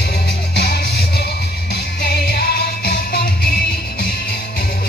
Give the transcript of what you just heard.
Pasko, kaya kapag-ibig.